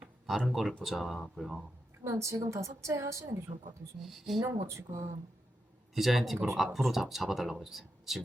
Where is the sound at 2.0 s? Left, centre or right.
Right.